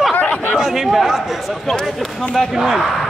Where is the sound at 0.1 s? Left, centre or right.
Left.